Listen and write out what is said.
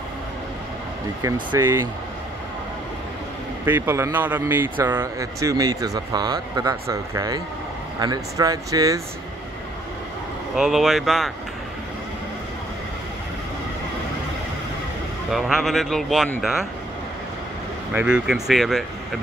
You can see people are not a meter, 2 meters apart, but that's okay. And it stretches all the way back. So I'll have a little wander. Maybe we can see a bit.